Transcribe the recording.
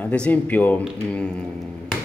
Ad esempio,